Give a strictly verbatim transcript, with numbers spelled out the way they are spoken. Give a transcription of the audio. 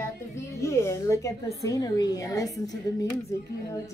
Yeah, and look at the scenery and listen to the music, you know.